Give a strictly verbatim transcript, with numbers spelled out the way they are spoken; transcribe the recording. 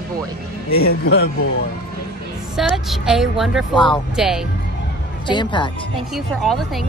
Boy. Yeah, good boy. Such a wonderful Wow. day. Jam-packed. Thank you for all the things.